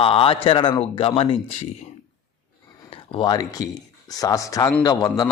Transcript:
ఆచరణను గమనించి వారికి సాష్టాంగ వందన.